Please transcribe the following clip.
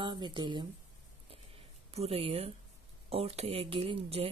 Devam edelim. Burayı ortaya gelince.